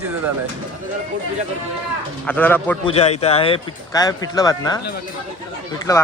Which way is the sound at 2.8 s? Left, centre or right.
Left.